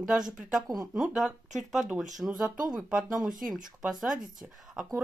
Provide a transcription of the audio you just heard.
Даже при таком, ну да, чуть подольше, но зато вы по одному семечку посадите, аккуратно.